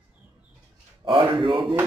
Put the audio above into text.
Olha o jogo.